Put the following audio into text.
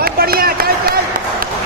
बढ़िया, चल चल।